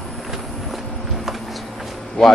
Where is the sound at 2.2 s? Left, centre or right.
Centre.